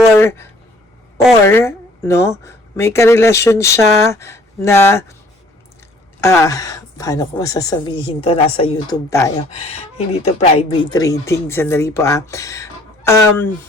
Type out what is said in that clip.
Or, no, may karelasyon siya na, paano ko masasabihin to? Nasa YouTube tayo. Hindi to private rating. Sandali po ah.